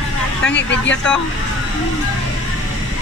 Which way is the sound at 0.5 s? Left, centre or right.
Left.